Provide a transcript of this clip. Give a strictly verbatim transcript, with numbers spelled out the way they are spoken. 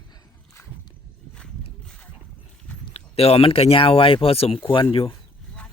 แต่ว่ามันก็ยาวไวพอสมควรอยู่